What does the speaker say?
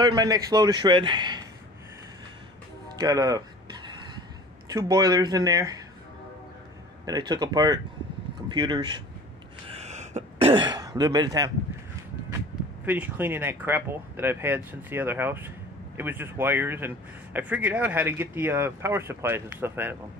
Starting my next load of shred. Got two boilers in there that I took apart, computers. A little bit of time. Finished cleaning that crapple that I've had since the other house. It was just wires, and I figured out how to get the power supplies and stuff out of them.